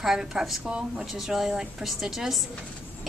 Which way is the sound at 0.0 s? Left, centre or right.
Centre.